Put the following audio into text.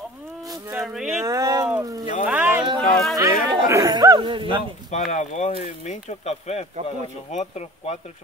Qué rico. No, ay, café. No, para vos, Mincho, café. Para nosotros cuatro.